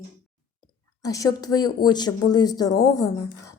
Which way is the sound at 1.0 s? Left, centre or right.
Centre.